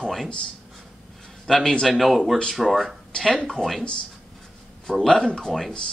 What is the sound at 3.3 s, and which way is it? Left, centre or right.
Speech, centre.